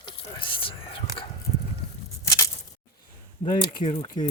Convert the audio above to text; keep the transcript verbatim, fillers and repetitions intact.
Ось цей рука. Деякі руки.